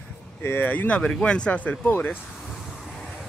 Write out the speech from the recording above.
Hay una vergüenza ser pobres.